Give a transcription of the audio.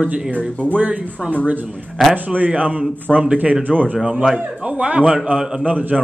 Area, but where are you from originally? Actually, I'm from Decatur, Georgia. I'm like Oh, wow. Another gentleman.